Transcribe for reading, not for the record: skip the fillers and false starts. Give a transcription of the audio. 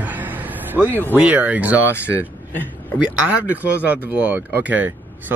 We are exhausted. I have to close out the vlog. Okay.